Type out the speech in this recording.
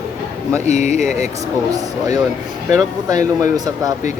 Mai-expose. So ayun. Pero po tayo lumayo sa topic.